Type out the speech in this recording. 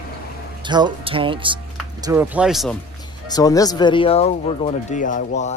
tote tanks to replace them. So in this video, we're going to DIY.